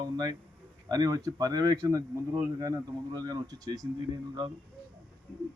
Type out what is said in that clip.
ఉన్నాయి అని వచ్చి పర్యవేక్షణ ముందు రోజు కానీ అంత ముందు రోజు కానీ వచ్చి చేసింది నేను కాదు.